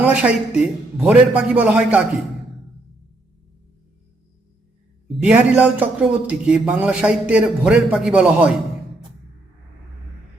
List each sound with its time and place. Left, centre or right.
0.0 s a man's voice: centre
5.0 s a man's voice: centre